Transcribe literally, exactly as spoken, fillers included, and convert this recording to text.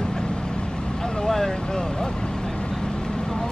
I don't know why they're in the middle of the.